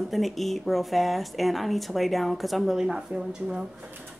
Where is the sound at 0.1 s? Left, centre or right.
Centre.